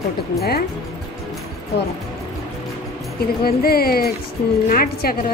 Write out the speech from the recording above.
போட்டுக்குங்க போகிறோம். இதுக்கு வந்து நாட்டு சக்கரை.